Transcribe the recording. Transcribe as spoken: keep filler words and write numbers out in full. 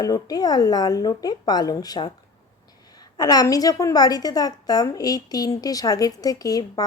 লোটে আর লাল লোটে পালং শাক। আর আমি যখন বাড়িতে থাকতাম এই তিনটে শাকের থেকে।